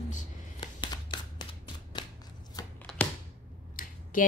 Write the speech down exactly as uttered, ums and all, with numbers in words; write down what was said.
Get